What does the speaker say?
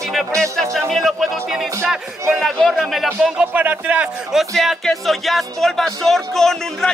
Si me prestas también lo puedo utilizar. Con la gorra me la pongo para atrás. O sea que soy Ash Bulbasaur con un rayo.